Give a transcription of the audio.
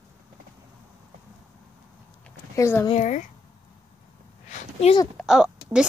Here's a mirror. This.